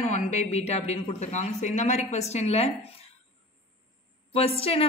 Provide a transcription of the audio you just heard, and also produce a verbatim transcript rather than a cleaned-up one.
One by beta அப்படின்னு கொடுத்துருக்காங்க. So இந்த மாதிரி கொஸ்டினில் கொஸ்டினை.